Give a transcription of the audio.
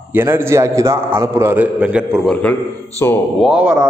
Energy ஆக்கி தான் அனுப்புகிறாரு வெங்கட் பிரபு அவர்கள். So overall.